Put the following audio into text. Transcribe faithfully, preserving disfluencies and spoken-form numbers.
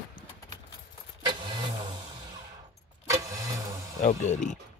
Oh, goody.